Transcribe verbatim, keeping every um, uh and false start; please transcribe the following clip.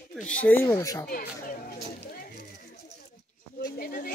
সেই বড় সাপ।